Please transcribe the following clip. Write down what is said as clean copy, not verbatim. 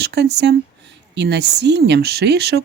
Мешканцям і насінням шишок.